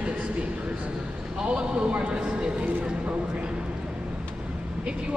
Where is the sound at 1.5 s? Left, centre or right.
Right.